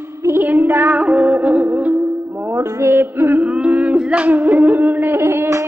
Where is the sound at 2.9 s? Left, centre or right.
Right.